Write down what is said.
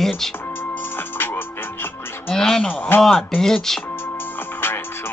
Bitch. I grew up in the streets. And a hard bitch. I'm praying to